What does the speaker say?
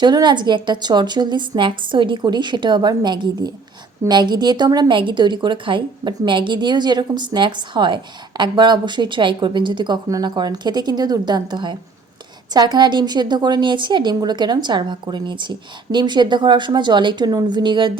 চলুন আজকে একটা চটজলদি স্ন্যাক্স তৈরি করি, সেটাও আবার ম্যাগি দিয়ে। ম্যাগি দিয়ে তো আমরা ম্যাগি তৈরি করে খাই, বাট ম্যাগি দিয়েও যেরকম স্ন্যাক্স হয় একবার অবশ্যই ট্রাই করবেন যদি কখনো না করেন, খেতে কিন্তু দুর্দান্ত হয়। চারখানা ডিম সেদ্ধ করে নিয়েছি আর ডিমগুলোকে এরকম চার ভাগ করে নিয়েছি। ডিম সেদ্ধ করার সময় জলে একটু নুন ভিনিগার।